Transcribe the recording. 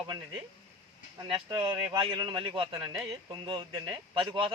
ఇది నెక్స్ట్ రేపు ఆగి ఎల్లుండి మళ్ళీ కోస్తానండి. 9 అవుద్దండి. 10 కోతలు.